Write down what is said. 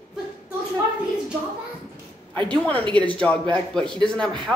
But don't you want him to get his job back? I do want him to get his job back, but he doesn't have a house.